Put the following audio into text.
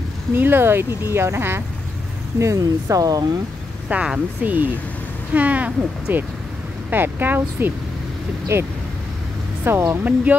นี้เลยทีเดียวนะคะ 1 2 3 4 5 6 7 8 9 10 11 2มันเยอะ